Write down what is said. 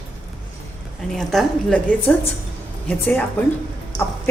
आणि आता लगेचच ह्याचे आपण आप्पे.